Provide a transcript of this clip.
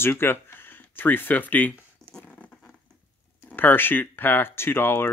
Bazooka, $3.50. Parachute pack, $2.